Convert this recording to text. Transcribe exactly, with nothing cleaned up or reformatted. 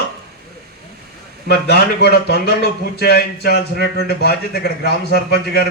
మరి దాన్ని కూడా తొందరలో పూర్తి చేయించాల్సినటువంటి బాధ్యత ఇక్కడ గ్రామ సర్పంచ్ గారు.